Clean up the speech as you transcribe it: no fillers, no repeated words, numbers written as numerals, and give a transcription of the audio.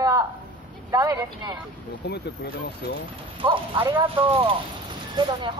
はダメですね。褒めてくれてますよ。お、ありがとう。けどね。